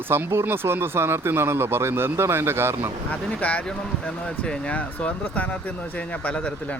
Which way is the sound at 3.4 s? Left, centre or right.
Left.